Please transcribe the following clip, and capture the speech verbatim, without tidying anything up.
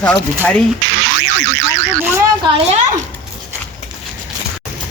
સાલો ભિખારી. ભિખારી તો બોલે કાળિયા.